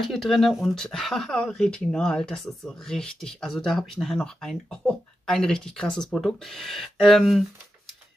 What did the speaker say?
Hier drinne und haha, Retinal, das ist so richtig, also da habe ich nachher noch ein richtig krasses Produkt.